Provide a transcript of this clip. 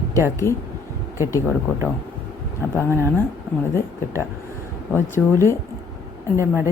ാക്കി കെട്ടി കൊടുക്കും കേട്ടോ. അപ്പോൾ അങ്ങനെയാണ് നമ്മളിത് കെട്ടുക. അപ്പോൾ ചൂല് എന്റെ മട.